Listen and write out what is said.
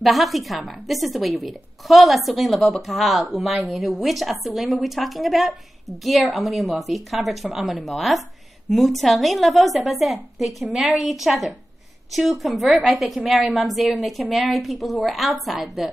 B'hachi kamar. This is the way you read it. Kol asurim lavo b'kahal umayinu. Which asurim are we talking about? Ger Ammoni Moavi, converts from Ammon and Moav. Mutarin lavo zebazeh. They can marry each other. To convert, right? They can marry mamzerim. They can marry people who are outside the